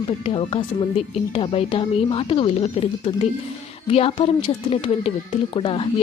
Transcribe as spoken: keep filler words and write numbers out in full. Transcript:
పెట్టే అవకాశం ఉంది. ఇంట బయట మీ మాటకు విలువ పెరుగుతుంది. వ్యాపారం చేస్తున్నటువంటి వ్యక్తులు కూడా.